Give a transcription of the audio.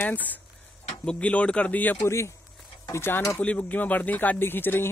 Friends बुग्गी load कर दी है पूरी, 95 पुली बुग्गी में भर दी, काटी खींच रही।